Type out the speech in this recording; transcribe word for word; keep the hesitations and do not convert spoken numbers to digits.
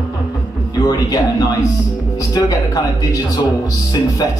You already get a nice, you still get the kind of digital synthetic.